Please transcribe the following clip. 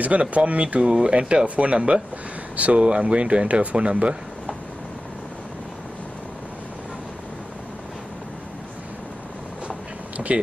It's going to prompt me to enter a phone number, so I'm going to enter a phone number. Okay,